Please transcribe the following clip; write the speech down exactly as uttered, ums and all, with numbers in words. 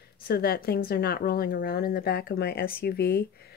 so that things are not rolling around in the back of my S U V.